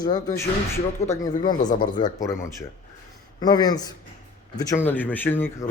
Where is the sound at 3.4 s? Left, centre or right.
Centre.